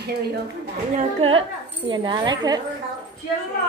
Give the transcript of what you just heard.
Yog kawg, yog nrad lawm kawg.